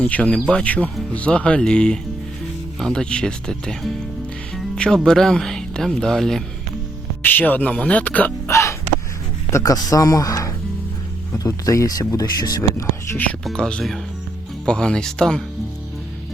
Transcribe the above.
Нічого не бачу взагалі. Надо чистити. Що беремо, йдемо далі. Ще одна монетка. Така сама. Тут, здається, буде щось видно. Чи що показую. Поганий стан.